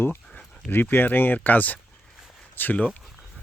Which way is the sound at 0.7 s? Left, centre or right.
Left.